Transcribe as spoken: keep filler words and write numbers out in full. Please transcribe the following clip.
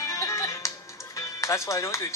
That's why I don't do.